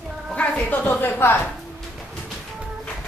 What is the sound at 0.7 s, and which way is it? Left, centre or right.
Speech, left.